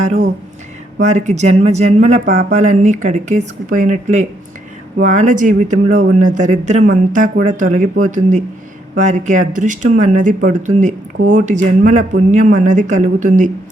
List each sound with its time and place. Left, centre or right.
0.0 s speech: right